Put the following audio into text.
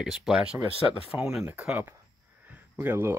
Make a splash. I'm going to set the phone in the cup. We got a little